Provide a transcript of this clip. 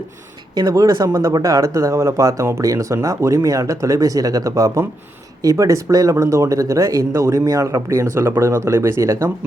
இந்த வீடு சம்பந்தப்பட்ட அடுத்த தகவலை பார்த்தோம் அப்படின்னு சொன்னால் உரிமையாளர் தொலைபேசி இலக்கத்தை பார்ப்போம். இப்போ டிஸ்பிளேயில் விழுந்து கொண்டிருக்கிற இந்த உரிமையாளர் அப்படின்னு சொல்லப்படுகிற தொலைபேசி இலக்கம்.